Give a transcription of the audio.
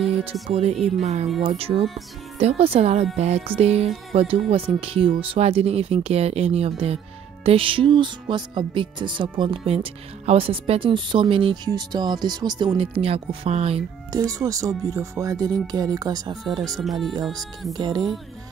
To put it in my wardrobe. There was a lot of bags there, but it wasn't cute, so I didn't even get any of them. The shoes was a big disappointment. I was expecting so many cute stuff. This was the only thing I could find. This was so beautiful. I didn't get it because I felt that somebody else can get it.